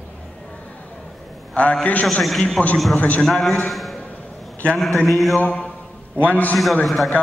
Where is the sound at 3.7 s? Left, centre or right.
Centre.